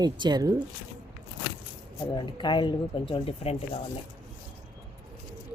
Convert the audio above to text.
ఇచ్చారు. అదిగోండి, కాయలు కొంచెం డిఫరెంట్గా ఉన్నాయి.